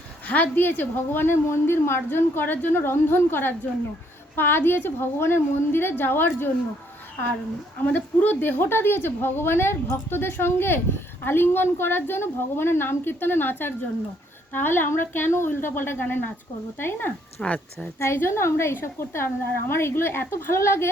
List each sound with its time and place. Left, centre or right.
0.3 s a woman's voice: left
7.9 s a woman's voice: left
17.4 s speech: left
18.0 s a woman's voice: left